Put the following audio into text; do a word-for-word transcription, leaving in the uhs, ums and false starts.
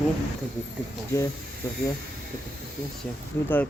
T G T G, G, T P P P, Tutaj.